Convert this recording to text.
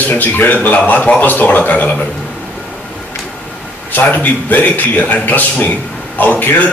ಹೇಳಿದ್ಮೇಲೆ ಆ ಮಾತು ವಾಪಸ್ ತಗೊಳಕ್ಕಾಗಲ್ಲ madam. So I to be very clear and trust me, ಅವ್ರು ಕೇಳಿದ.